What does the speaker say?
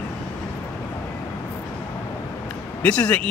This is an